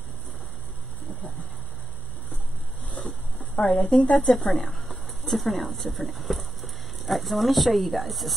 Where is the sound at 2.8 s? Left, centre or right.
Left.